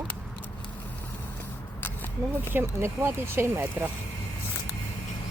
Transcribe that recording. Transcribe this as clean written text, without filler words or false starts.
Ну, в общем, не хватить ще й метра.